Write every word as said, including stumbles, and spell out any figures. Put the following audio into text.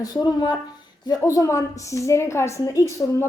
Sorum var ve o zaman sizlerin karşısında ilk sorumla.